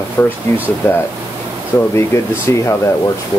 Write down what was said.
First use of that. So it'll be good to see how that works for.